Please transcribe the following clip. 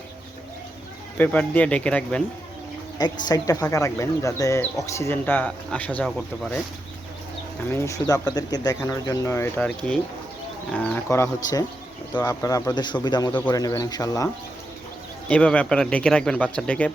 Paper দিয়ে ডেকে রাখবেন, এক সাইডটা ফাঁকা রাখবেন যাতে অক্সিজেনটা আসা যাওয়া করতে পারে। আমি শুধু আপনাদেরকে দেখানোর জন্য এটা আর কি করা হচ্ছে, তো আপনারা আপনাদের সুবিধা মতো করে নেবেন ইনশাল্লাহ। এইভাবে আপনারা ডেকে রাখবেন বাচ্চা ডেকে।